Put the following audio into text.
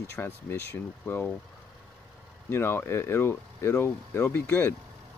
Transmission will, you know, it'll be good.